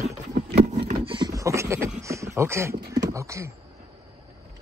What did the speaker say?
Okay. Okay. Okay.